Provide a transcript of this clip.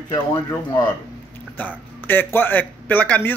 Que é onde eu moro. Tá. Pela camisa.